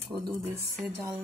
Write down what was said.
কদু দিচ্ছে জাল।